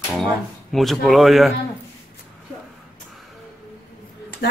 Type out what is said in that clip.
¿Cómo? Mucho polo ya.